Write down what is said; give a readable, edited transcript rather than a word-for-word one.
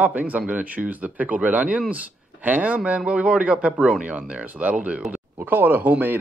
Toppings, I'm going to choose the pickled red onions, ham, and well, we've already got pepperoni on there, so that'll do. We'll call it a homemade